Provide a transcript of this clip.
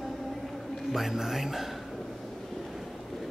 by 9.